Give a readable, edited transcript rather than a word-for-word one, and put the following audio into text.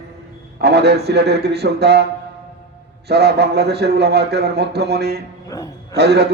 আমাদের সিলেটের কৃতি সন্তান, সারা বাংলাদেশের উলামা কেরামের মধ্যমণি হযরত।